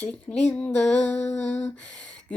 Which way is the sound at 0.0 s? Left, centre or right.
Centre.